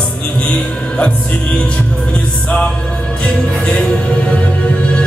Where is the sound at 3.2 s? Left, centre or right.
Centre.